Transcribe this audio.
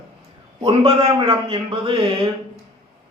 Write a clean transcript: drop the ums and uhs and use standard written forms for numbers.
9ஆம் இடம் என்பது